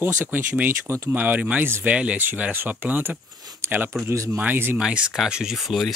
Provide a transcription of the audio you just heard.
Consequentemente, quanto maior e mais velha estiver a sua planta, ela produz mais e mais cachos de flores.